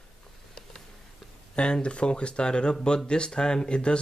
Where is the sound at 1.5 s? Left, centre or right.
Left.